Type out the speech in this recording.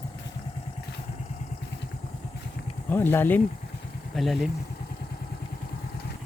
Oh, ang lalim. Malalim.